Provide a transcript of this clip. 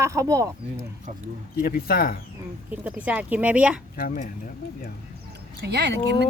เขาบอก นี่นะขับดูกินกับพิซซ่า กินกับพิซซ่ากินแม่เบียร์ ใช่แม่เดี๋ยวแป๊บเดียว ให้ยายน่ะกินมัน